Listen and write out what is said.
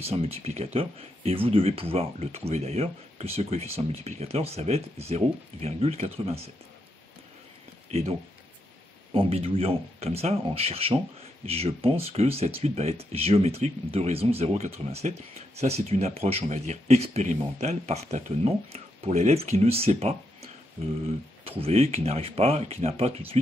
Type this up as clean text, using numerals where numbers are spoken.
Multiplicateur, et vous devez pouvoir le trouver d'ailleurs, que ce coefficient multiplicateur, ça va être 0,87. Et donc, en bidouillant comme ça, en cherchant, je pense que cette suite va être géométrique de raison 0,87. Ça, c'est une approche, on va dire, expérimentale, par tâtonnement, pour l'élève qui ne sait pas trouver, qui n'arrive pas, qui n'a pas tout de suite.